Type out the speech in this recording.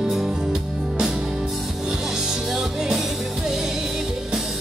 Hush now, baby, baby.